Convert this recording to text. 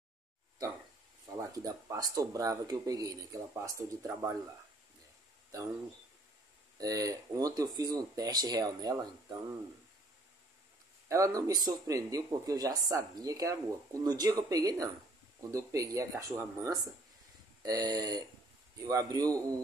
Então, falar aqui da Pastobrava que eu peguei, né? Aquela pasta de trabalho lá, né? Então, ontem eu fiz um teste real nela, então ela não me surpreendeu porque eu já sabia que era boa. No dia que eu peguei, não. Quando eu peguei a cachorra mansa, eu abri o